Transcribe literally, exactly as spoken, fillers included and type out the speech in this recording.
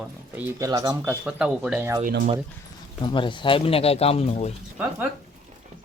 તો એ પેલા કામકાજ પતાવવું પડે અહીંયા આવીને. અમારે અમારે સાહેબને કાંઈ કામ ન હોય.